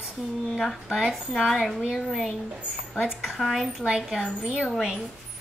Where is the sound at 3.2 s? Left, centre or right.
Centre.